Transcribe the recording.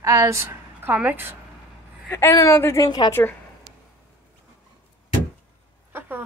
As comics. And another Dreamcatcher.